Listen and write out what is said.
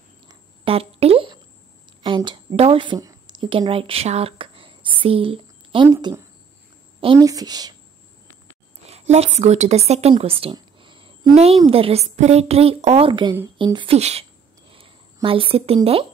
Turtle and dolphin. You can write shark, seal, anything, any fish. Let's go to the second question. Name the respiratory organ in fish. മത്സ്യത്തിന്റെ